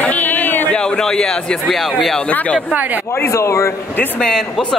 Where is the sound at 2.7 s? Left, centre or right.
Right.